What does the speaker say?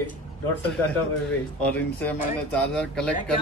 Dorsal tata bye bye. और इनसे मैंने चार्जर कलेक्ट कर।